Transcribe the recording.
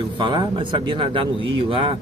Falar, ah, mas sabia nadar no rio lá.